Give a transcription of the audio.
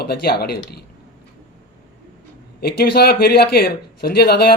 मतांची आघाडी होती. 21व्या फेरी अखेर संजय जाधव.